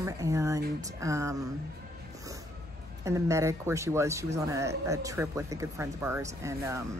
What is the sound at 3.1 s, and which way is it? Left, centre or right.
Speech, centre.